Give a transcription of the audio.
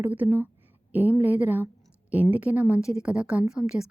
అడుగుతున్నావు? ఏం లేదురా, ఎందుకైనా మంచిది కదా కన్ఫర్మ్.